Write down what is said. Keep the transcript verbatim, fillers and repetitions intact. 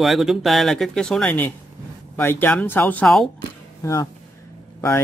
Quả của chúng ta là cái cái số này nè, bảy chấm sáu sáu.